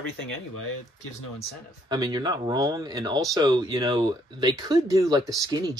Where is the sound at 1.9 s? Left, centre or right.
Centre.